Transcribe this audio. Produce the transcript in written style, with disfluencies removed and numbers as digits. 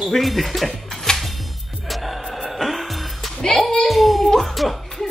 We did. This is.